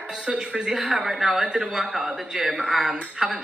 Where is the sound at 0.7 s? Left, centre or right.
Centre.